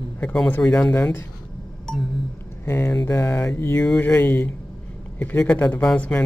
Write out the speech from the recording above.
Like almost redundant. And usually, if you look at advancement